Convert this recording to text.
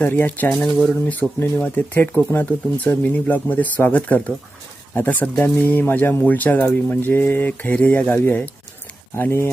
तर या चॅनलवरून मी स्वप्नील निवाते थेट कोकणातून तुमचं मिनी ब्लॉगमध्ये स्वागत करतो. आता सध्या मी माझ्या मूळच्या गावी म्हणजे खैरे या गावी आहे आणि.